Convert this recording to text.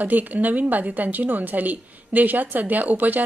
अधिक नवीन बाधितांची नोंद झाली. देशात सध्या उपचार.